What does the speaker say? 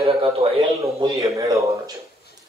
કાં તો L નું મૂલ્ય મેળવવાનું છે.